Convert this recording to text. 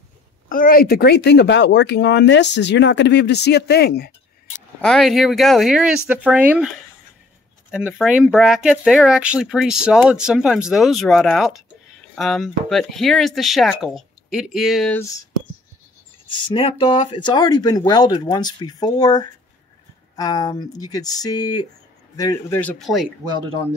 All right, the great thing about working on this is you're not going to be able to see a thing. All right, here we go. Here is the frame and the frame bracket. They're actually pretty solid. Sometimes those rot out. But here is the shackle. It is snapped off. It's already been welded once before. You could see there's a plate welded on